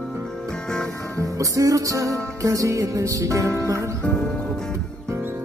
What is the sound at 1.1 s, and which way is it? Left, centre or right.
Music, right.